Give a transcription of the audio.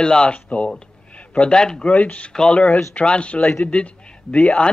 Last thought, for that great scholar has translated it the